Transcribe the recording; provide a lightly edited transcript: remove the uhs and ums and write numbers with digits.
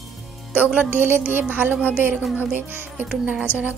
তো ওগুলো ঢেলে দিয়ে ভালোভাবে এরকমভাবে একটু নাড়াচাড়া।